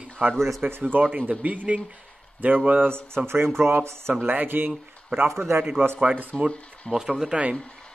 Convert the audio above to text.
Hardware specs we got in the beginning, there was some frame drops, some lagging, but after that it was quite smooth most of the time.